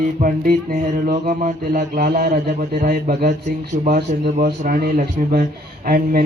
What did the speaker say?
Pandit Nehru, Lokmanya Tilak, Lala Lajpat Rai, Bhagat Singh, Subhash Chandra Bose, Rani Lakshmibai and many.